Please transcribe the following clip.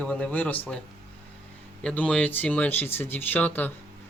Вони виросли. Я думаю, ці менші — це дівчата.